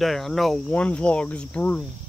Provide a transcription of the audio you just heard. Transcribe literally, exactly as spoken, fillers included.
Day. I know one vlog is brutal.